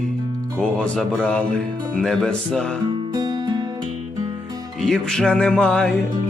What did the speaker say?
Кого забрали небеса, їх вже немає.